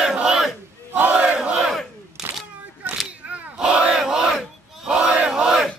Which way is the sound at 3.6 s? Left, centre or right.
Centre.